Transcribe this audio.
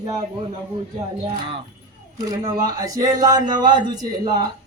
Gonna बुजाल्या. तुला नवा अशेला नवा दुशेला.